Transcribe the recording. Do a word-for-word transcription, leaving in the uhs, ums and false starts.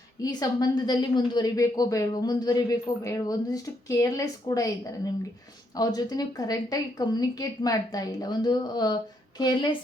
ಈ ಸಂಬಂಧದಲ್ಲಿ ಮುಂದುವರಿಬೇಕೋ ಬೇಡವೋ, ಮುಂದುವರಿಬೇಕೋ ಬೇಡವೋ, ಒಂದಿಷ್ಟು ಕೇರ್ಲೆಸ್ ಕೂಡ ಇದ್ದಾರೆ ನಿಮಗೆ. ಅವ್ರ ಜೊತೆ ನೀವು ಕರೆಕ್ಟಾಗಿ ಕಮ್ಯುನಿಕೇಟ್ ಮಾಡ್ತಾ ಇಲ್ಲ, ಒಂದು ಕೇರ್ಲೆಸ್.